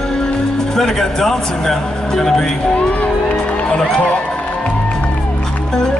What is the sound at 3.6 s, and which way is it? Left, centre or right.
Speech, centre.